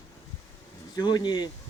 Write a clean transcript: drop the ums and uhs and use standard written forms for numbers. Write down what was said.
Сьогодні.